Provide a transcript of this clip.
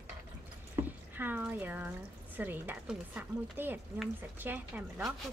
ហើយសេរីដាក់ទូរស័ព្ទមួយទៀតខ្ញុំ suggest តែម្ដងគឺ។